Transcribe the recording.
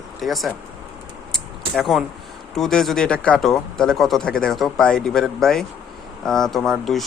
ঠিক আছে? এখন টু দিয়ে যদি এটা কাটো, তাহলে কত থাকে দেখো তো। পাই ডিভাইডেড বাই তোমার 200।